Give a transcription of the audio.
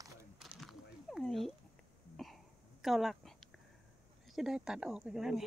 อันนี้ เกาลัด จะได้ตัดออกอีกแล้วนี่